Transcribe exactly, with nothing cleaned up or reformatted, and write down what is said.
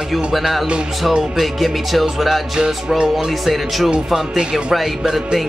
You when I lose hope, it give me chills what I just wrote. Only say the truth, I'm thinking right, better think.